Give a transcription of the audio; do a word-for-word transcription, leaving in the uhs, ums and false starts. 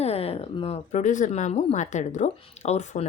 Producer ma'am ಮಾತಾಡಿದ್ರು ಅವ್ರ ಫೋನಲ್ಲಿ.